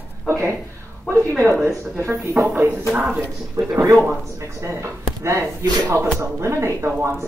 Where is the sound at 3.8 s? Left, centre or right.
Right.